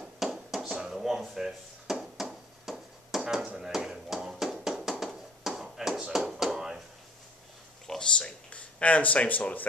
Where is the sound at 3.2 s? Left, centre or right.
Centre.